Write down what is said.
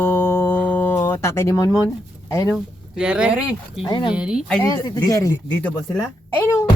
Tatay ni Monmon. Ayun o. Jerry. Ayun o. Jerry? Ay, Ayan, Tito Jerry. Dito ba sila? Ayun o.